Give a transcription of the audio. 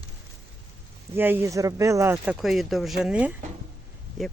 Я її зробила такої довжини.